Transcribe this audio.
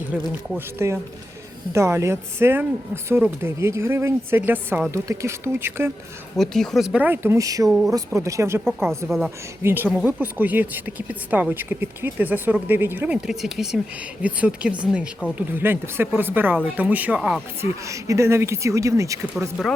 Гривень коштує. Далі це 49 гривень, це для саду такі штучки. От їх розбирають, тому що розпродаж я вже показувала в іншому випуску. Є ще такі підставочки під квіти за 49 гривень, 38% знижка. Отут, гляньте, все порозбирали, тому що акції. І навіть оці годівнички порозбирали.